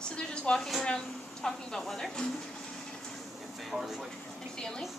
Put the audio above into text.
So they're just walking around talking about weather? And family. And family?